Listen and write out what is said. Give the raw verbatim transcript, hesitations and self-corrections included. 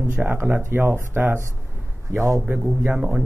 آنچه عقلت یافته است، یا بگویم.